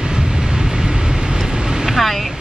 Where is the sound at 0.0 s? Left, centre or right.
Right.